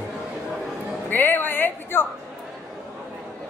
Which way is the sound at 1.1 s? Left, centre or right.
Left.